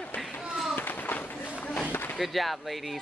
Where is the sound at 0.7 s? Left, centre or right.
Left.